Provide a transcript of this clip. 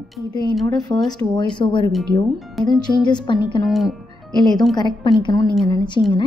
இது என்னோடய first voice over video. எதுவும் சேஞ்சஸ் பண்ணிக்கணும் இல்லை எதுவும் கரெக்ட் பண்ணிக்கணும்னு நீங்கள் நினச்சிங்கன்னா.